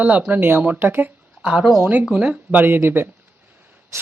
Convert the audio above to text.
আপনার নিয়ামতটাকে আরও অনেক গুণে বাড়িয়ে দিবেন।